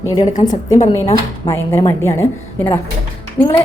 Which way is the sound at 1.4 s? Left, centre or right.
Centre.